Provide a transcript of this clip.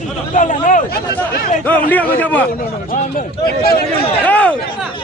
ఉండి.